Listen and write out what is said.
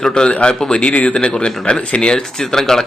ആയപ്പോൾ വലിയ രീതിയിൽ തന്നെ കുറഞ്ഞിട്ടുണ്ടായിരുന്നു. ശനിയാഴ്ച ചിത്രം കളക്ട്